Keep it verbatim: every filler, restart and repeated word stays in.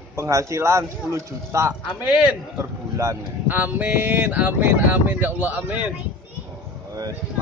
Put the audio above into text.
Penghasilan sepuluh juta Amin. Per bulan. Amin, amin, amin ya Allah, amin. Wes.